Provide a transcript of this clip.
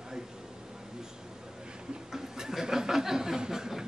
I do, I used to, but I don't.